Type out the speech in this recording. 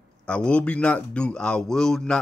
I will not